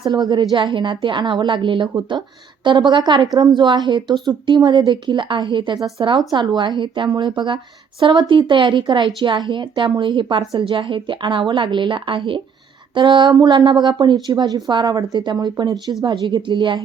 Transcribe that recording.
वगैरे जे आहे ना ते आणावं लागलेलं होतं. तर बघा कार्यक्रम जो आहे तो सुट्टीमध्ये देखील आहे, त्याचा सराव चालू आहे, त्यामुळे बघा सर्व ती तयारी करायची आहे, त्यामुळे हे पार्सल जे आहे ते आणावं लागलेलं आहे. तर मुलांना बघा पनीरची भाजी फार आवडते, त्यामुळे पनीरचीच भाजी घेतलेली आहे.